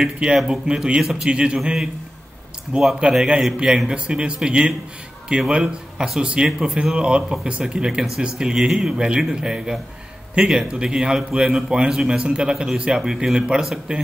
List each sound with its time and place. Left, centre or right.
0.0 s a man's voice: centre
3.0 s a man's voice: centre
7.0 s a man's voice: right